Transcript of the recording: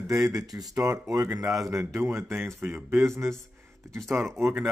Day that you start organizing and doing things for your business, that you start organizing.